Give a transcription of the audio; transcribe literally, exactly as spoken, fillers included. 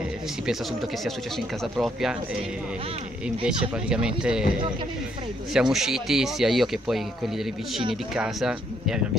Si pensa subito che sia successo in casa propria e invece praticamente siamo usciti, sia io che poi quelli dei vicini di casa, e abbiamo visto.